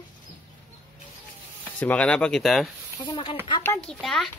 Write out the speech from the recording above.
Kasih makan apa kita? Kasih makan apa kita?